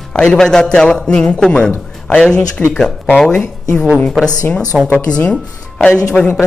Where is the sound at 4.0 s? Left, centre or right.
Centre.